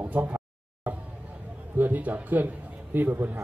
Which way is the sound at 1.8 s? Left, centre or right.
Right.